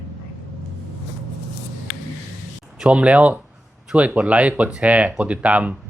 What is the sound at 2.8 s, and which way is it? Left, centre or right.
Speech, centre.